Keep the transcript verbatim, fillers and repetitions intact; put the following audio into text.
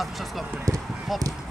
Przeskok. Hop.